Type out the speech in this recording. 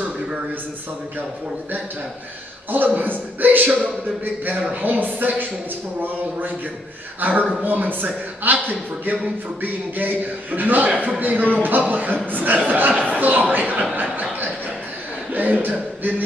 Conservative areas in Southern California at that time. All it was, they showed up with their big banner, homosexuals for Ronald Reagan. I heard a woman say, I can forgive them for being gay, but not for being a Republican. I'm sorry. And then